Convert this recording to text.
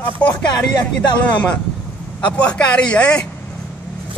A porcaria aqui da lama. A porcaria, hein?